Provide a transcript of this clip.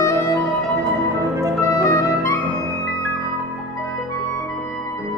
(no speech)